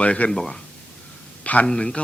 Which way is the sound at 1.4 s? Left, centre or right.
Left.